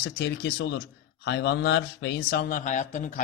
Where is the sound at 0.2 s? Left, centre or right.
Left.